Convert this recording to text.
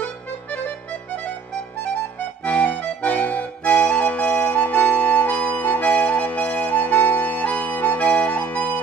(no speech)